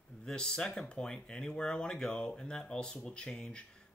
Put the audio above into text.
this second point anywhere I want to go, and that also will change